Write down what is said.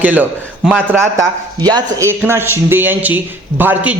केलं. मात्र आता याच एकनाथ शिंदे यांची भारतीय